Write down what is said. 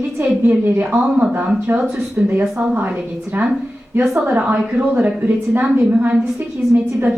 Tedbirleri almadan kağıt üstünde yasal hale getiren, yasalara aykırı olarak üretilen ve mühendislik hizmeti dahi